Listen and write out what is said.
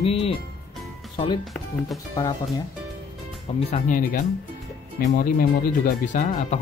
Ini solid untuk separatornya, pemisahnya ini kan. Memori juga bisa, atau